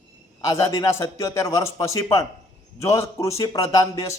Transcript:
આઝાદીના 77 વર્ષ પછી પણ જો કૃષિ પ્રધાન દેશ.